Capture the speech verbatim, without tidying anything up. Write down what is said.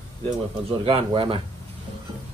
Riêng về phần ruột gan của em này.